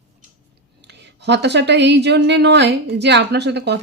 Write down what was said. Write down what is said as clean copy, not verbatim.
হতাশাটা এই জন্যে নয় যে আপনার সাথে কথা।